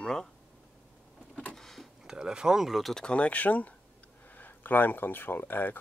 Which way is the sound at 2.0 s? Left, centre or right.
Centre.